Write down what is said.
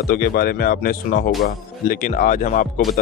के बारे में आपने सुना होगा, लेकिन आज हम आपको बता।